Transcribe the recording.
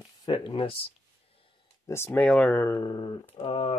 Fit in this mailer.